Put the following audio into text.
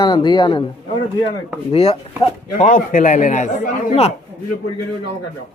আনেন, ধুয়ে আনেন, ধুয়ে সব ফেলাইলেন আজ। না।